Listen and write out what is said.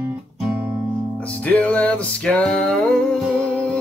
I still have the scars.